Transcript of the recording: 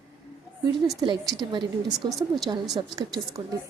Video నచ్చితే like చేయండి. మరిన్ని వీడియోస్ కోసం మా ఛానల్ సబ్స్క్రైబ్ చేసుకోండి.